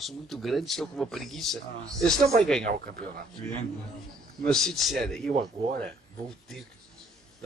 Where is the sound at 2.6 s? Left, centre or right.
Right.